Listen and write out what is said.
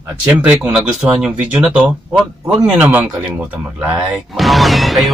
At syempre, kung nagustuhan yung video na to, wag niyo naman kalimutan mag-like. Maawa naman kayo.